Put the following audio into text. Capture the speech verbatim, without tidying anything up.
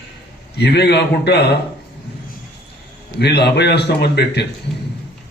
ఇవే కాకుండా వీళ్ళు అభయహస్తం అని పెట్టారు.